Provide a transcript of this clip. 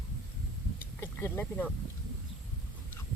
กึดๆเลยพี่น้อง